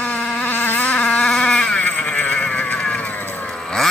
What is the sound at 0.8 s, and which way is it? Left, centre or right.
Vehicle, left.